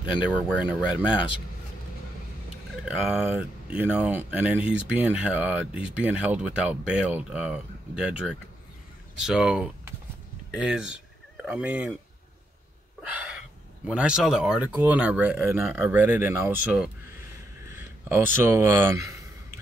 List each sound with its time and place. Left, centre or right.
0.3 s speech: centre
1.0 s speech: left
2.8 s speech: centre
13.1 s a sound: centre
13.8 s speech: centre